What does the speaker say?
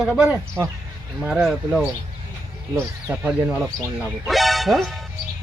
ખબર હે? હા. મારે પેલો સફરજન વાળો ફોન લાવવો. હા.